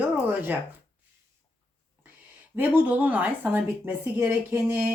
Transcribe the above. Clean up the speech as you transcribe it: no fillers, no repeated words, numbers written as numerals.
Olacak. Ve bu dolunay sana bitmesi gerekeni,